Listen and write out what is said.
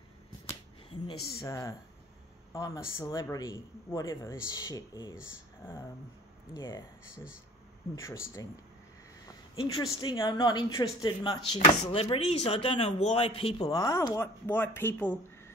In this I'm a celebrity, whatever this shit is. Yeah, this is interesting. Interesting. I'm not interested much in celebrities. I don't know why people are. Why people.